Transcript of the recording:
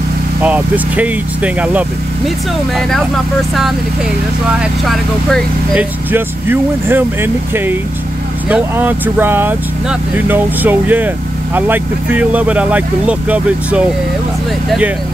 This cage thing, I love it. Me too, man. That was my first time in the cage. That's why I had to try to go crazy, man. It's just you and him in the cage. Yep. No entourage. Nothing. You know, so yeah, I like the feel of it. I like the look of it. So yeah, it was lit, definitely.